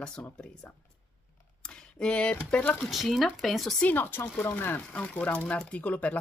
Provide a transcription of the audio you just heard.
La sono presa. Per la cucina penso, sì, no, c'è ancora un articolo per la